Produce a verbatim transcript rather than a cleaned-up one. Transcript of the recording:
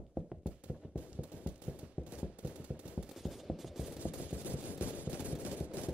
(no speech)